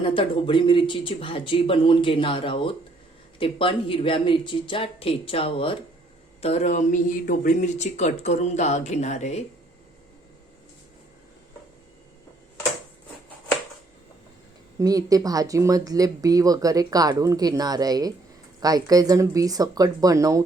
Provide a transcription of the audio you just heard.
आता ढोबळी मिरचीची भाजी बनवून घेणार आहोत, ते पण हिरव्या मिरचीच्या ठेच्यावर. तर मी ही ढोबळी मिरची कट करून घेणार आहे. मी इथे भाजीमधले बी वगैरे काढून घेणार आहे. काही काही जण बी सकट.